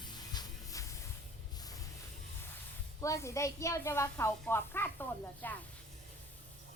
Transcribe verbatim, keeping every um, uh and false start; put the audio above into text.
กว่าสิได้เกี่ยวจะว่าเขากรอบคาต้นแล้วจ้า